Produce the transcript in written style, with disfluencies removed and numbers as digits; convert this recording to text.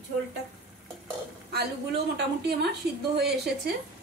ঝোলটা, আলুগুলো মোটামুটি আমার সিদ্ধ হয়ে এসেছে।